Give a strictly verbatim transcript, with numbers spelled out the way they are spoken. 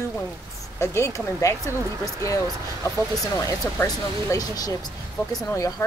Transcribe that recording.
When, again, coming back to the Libra scales of focusing on interpersonal relationships, focusing on your heart.